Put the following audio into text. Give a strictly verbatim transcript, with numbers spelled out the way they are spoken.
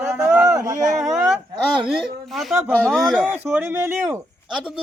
આ રી. આ તો ભમાવાનું છોડી મેલ્યું. આ તો.